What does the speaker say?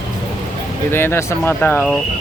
Dito yung entrance ng mga tao.